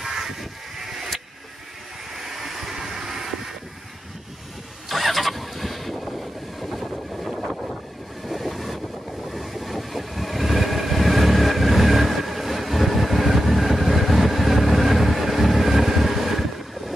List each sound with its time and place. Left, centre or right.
0.4 s a sound: centre
2.1 s vehicle: centre
2.7 s train: centre
4.8 s vehicle: centre
8.3 s train: centre